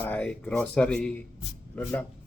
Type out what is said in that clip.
Grocery, ano lang.